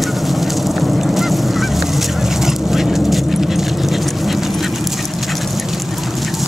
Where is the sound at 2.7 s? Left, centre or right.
Centre.